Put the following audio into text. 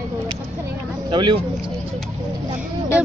W.